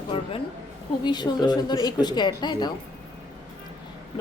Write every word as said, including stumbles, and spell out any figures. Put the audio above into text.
পারবেন। খুবই সুন্দর সুন্দর একুশ ক্যারেট না এটাও?